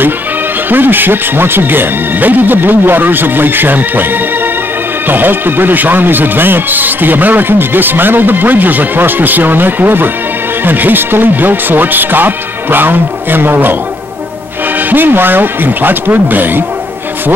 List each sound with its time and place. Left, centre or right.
0.7 s speech: right
14.8 s speech: right